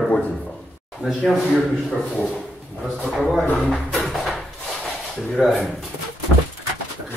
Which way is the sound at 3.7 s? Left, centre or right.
Centre.